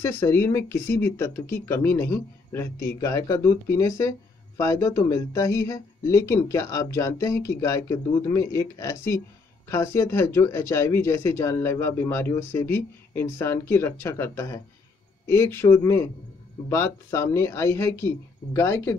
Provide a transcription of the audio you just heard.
इससे शरीर में किसी भी तत्व की कमी नहीं रहती। गाय का दूध पीने से फ़ायदा तो मिलता ही है, लेकिन क्या आप जानते हैं कि गाय के दूध में एक ऐसी खासियत है जो HIV जैसे जानलेवा बीमारियों से भी इंसान की रक्षा करता है। एक शोध में बात सामने आई है कि गाय के।